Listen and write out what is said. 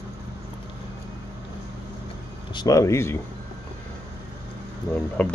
It's not easy. I've